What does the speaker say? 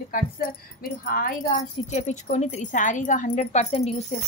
Cuts మీరు హాయిగా stitch చేయించుకొని ఈ శారీగా 100% యూస్.